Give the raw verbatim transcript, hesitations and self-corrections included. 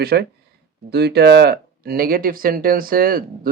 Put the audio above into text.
বিষয়। দুইটা নেগেটিভ সেন্টেন্সে।